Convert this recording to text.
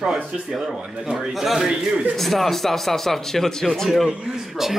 Bro, it's just the other one that you already used. Stop, stop, stop, stop. Chill, chill, chill. Used, bro.